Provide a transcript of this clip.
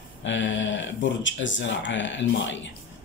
برج الزراعة المائية.